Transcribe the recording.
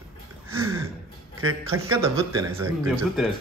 書き方ぶってない？最いや、ぶってないです。